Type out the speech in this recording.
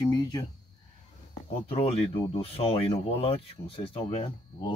Multimídia, controle do som aí no volante, como vocês estão vendo.